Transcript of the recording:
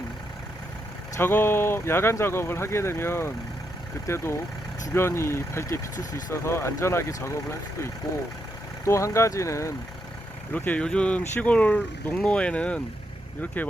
야간 작업을 하게 되면 그때도 주변이 밝게 비출 수 있어서 안전하게 작업을 할 수도 있고, 또 한 가지는 이렇게 요즘 시골 농로에는 이렇게.